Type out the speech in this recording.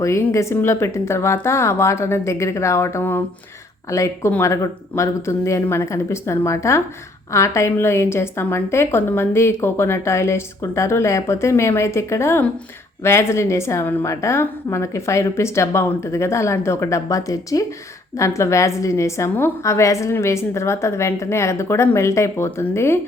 ఇంకా సిమ్లో పెట్టిన తర్వాత ఆ వాటర్ అనేది దగ్గరికి రావటం, అలా ఎక్కువ మరుగుతుంది అని మనకు అనిపిస్తుంది అనమాట. ఆ టైంలో ఏం చేస్తామంటే కొంతమంది కోకోనట్ ఆయిల్ వేసుకుంటారు, లేకపోతే మేమైతే ఇక్కడ వ్యాజ్లిన్ వేసామన్నమాట. మనకి 5 రూపీస్ డబ్బా ఉంటుంది కదా, అలాంటి ఒక డబ్బా తెచ్చి దాంట్లో వ్యాజ్లిన్ వేసాము. ఆ వ్యాజ్లిన్ వేసిన తర్వాత అది వెంటనే అది కూడా మెల్ట్ అయిపోతుంది.